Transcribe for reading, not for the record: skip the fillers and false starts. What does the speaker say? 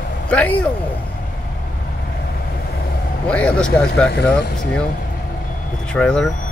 Bam! Well, this guy's backing up, see him? With the trailer.